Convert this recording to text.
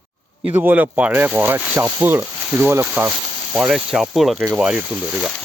ഇതുപോലെ പഴയ കുറേ ചപ്പുകൾ, ഇതുപോലെ പഴയ ചപ്പുകളൊക്കെ വാരിയെടുത്തുകൊണ്ട് വരിക.